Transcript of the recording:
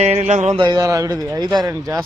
ಏನಿಲ್ಲ ಅಂದ್ರೆ ಒಂದು ಐದಾರು ಹಿಡಿದು, ಐದಾರು ಏನು ಜಾಸ್ತಿ.